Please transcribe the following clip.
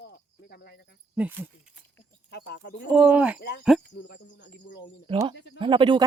ไม่ทำอะไรนะคะ นี่ เข้าป่าเข้าดง โอ้ย นู่นไปตรงนู้นน่ะริมโลนู่นน่ะ เหรองั้นเราไปดูกัน